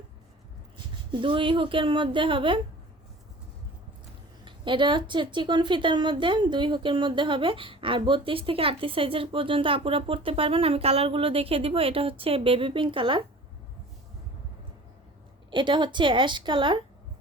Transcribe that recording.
দুই হুকের মধ্যে হবে। এটা হচ্ছে চিকন ফিতার মধ্যে, দুই হুকের মধ্যে হবে। আর 32 থেকে 38 সাইজের পর্যন্ত আপুরা পরতে পারবেন। আমি কালারগুলো দেখিয়ে দিব। এটা হচ্ছে baby pink colour, এটা হচ্ছে অ্যাশ কালার।